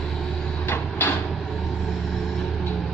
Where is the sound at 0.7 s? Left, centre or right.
Left.